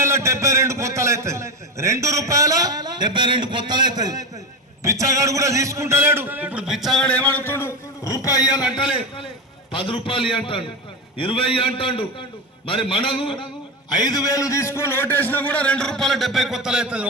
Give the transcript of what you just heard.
72 కొత్తలు అవుతుంది. 2 రూపాయల 72 కొత్తలు అవుతుంది. బిచ్చగాడు కూడా తీసుకుంటలేడు. ఇప్పుడు బిచ్చగాడు ఏమడుగుతుండు? రూపాయి అని అంటలే, 10 రూపాయలు అంటాడు, 20 అంటాడు. మరి మనము 5,000 తీసుకొని ఓటేసినా కూడా 2 రూపాయల 70 కొత్తలు అవుతుంది.